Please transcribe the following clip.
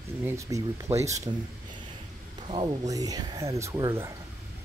It needs to be replaced, and probably that is where the